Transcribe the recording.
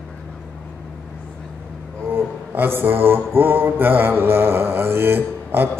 Asọ̀kúdà láàyè.